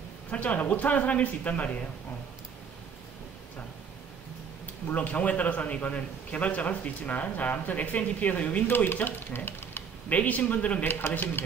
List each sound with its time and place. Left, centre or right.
0.3 s a man's voice: left
4.9 s a man's voice: left
10.0 s a man's voice: left
10.8 s speech: left